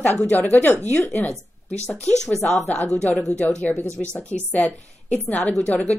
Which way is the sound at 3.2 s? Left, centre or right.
Centre.